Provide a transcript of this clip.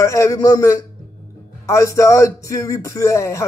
Every moment I start to replay.